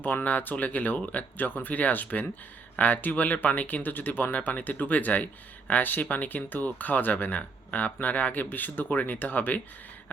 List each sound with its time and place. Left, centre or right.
0.0 s speech: left